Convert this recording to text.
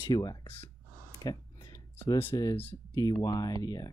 2x. Okay, so this is dy dx.